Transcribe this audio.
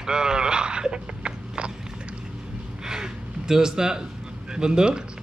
দোস্ত না বন্ধু?